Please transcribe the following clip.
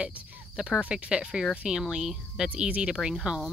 The perfect fit for your family that's easy to bring home.